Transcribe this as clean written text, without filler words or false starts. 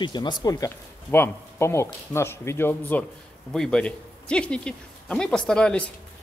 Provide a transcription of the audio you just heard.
Насколько вам помог наш видеообзор в выборе техники, а мы постарались.